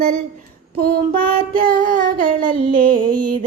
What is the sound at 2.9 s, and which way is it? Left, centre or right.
Music, right.